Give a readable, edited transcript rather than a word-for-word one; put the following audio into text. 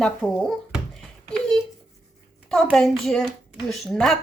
Na pół i to będzie już na